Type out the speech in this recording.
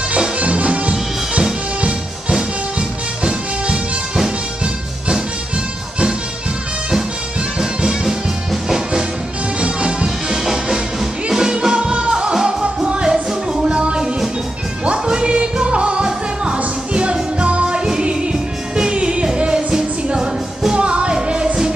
你对我好，我看会出来；我对你讲，这嘛是应该。你的真情，我的。